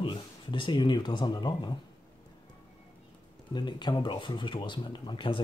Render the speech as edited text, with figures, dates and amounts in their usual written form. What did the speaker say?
För det säger ju Newtons andra lag, va? Det kan vara bra för att förstå vad som händer. Man kan